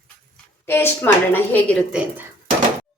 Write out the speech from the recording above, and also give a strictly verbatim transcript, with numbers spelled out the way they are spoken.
Taste ಮಾಡೋಣ ಹೇಗಿರುತ್ತೆ ಅಂತ.